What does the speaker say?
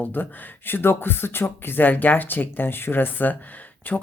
Oldu. Şu dokusu çok güzel gerçekten şurası. Çok.